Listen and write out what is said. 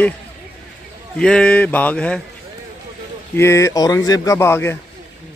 ये बाग है, ये औरंगज़ेब का बाग है।